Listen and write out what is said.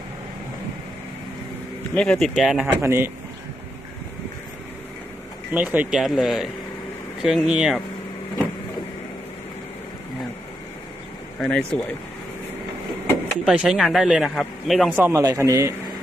ไม่เคยติดแก๊สนะครับคันนี้ ไม่เคยแก๊สเลย เครื่องเงียบ นะครับ ภายในสวย ซื้อไปใช้งานได้เลยนะครับ ไม่ต้องซ่อมอะไรคันนี้